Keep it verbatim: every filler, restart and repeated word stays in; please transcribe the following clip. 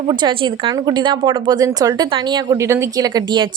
பிடிச்சாச்சு. இது கண்ணுக்குட்டி தான் போட போகுதுன்னு சொல்லிட்டு தனியாக கூட்டிகிட்டு வந்து கீழே கட்டியாச்சு.